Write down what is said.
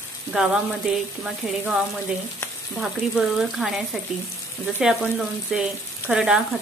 गावामध्ये किंवा खेडेगावामध्ये भाकरीबरोबर खाण्यासाठी जसे आपण लोणचे, खरडा.